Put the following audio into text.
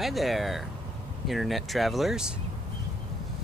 Hi there, internet travelers.